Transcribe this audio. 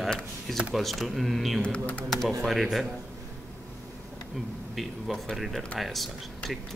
Is equals to new buffer reader, buffer reader ISR, ठीक।